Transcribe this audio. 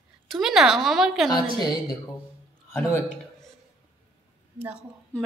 তুমি না, আমার কেন আছে? এই দেখো আরো একটা। দেখো।